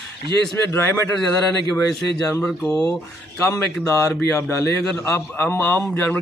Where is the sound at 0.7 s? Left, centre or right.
Left.